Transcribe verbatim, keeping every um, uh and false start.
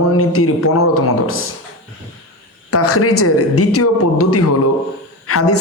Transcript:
মূলনীতির পনেরোতম দর্শ। তাখরিজের দ্বিতীয় পদ্ধতি হল হাদিস।